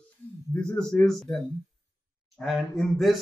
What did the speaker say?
This is his den, and in this